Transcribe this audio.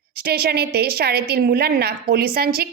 Station येथे शाळेतील मुलांना पोलिसांची.